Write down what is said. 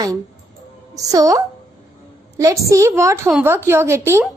So let's see what homework you are getting.